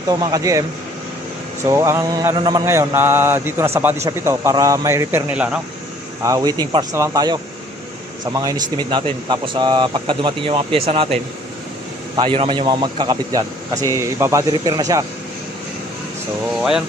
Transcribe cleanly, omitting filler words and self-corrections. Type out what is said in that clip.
Ito, mga ka-GM. So ang ano naman ngayon, dito na sa body shop ito para may repair nila, no? Waiting parts na lang tayo sa mga inestimate natin. Tapos pagka dumating yung mga pyesa natin, tayo naman yung mga magkakabit dyan. Kasi ibabody repair na siya. So ayan.